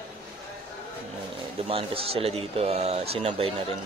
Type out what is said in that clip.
Dumaan kasi sila dito, sinabay na rin.